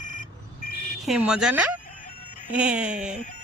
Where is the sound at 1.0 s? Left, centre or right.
Centre.